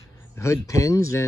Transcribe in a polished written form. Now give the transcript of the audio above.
Hood pins.